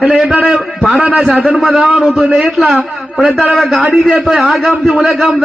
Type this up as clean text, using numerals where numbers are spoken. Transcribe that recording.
એટલે એટાણે ભાડાના સાધનમાં જવાનું હતું એટલે એટલા, પણ અત્યારે હવે ગાડી છે તો આ ગામથી ઓલે ગામ.